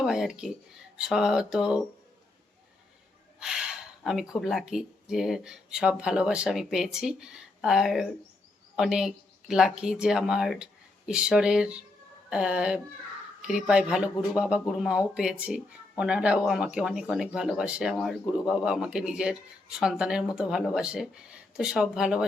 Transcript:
সবাই আর কি। তো আমি খুব লাকি যে সব ভালোবাসা আমি পেয়েছি, আর অনেক লাকি যে আমার ঈশ্বরের কৃপায় ভালো গুরু বাবা গুরু মাও পেয়েছি। ওনারাও আমাকে অনেক অনেক ভালোবাসে। আমার গুরু বাবা আমাকে নিজের সন্তানের মতো ভালোবাসে। তো সব ভালোবাসা।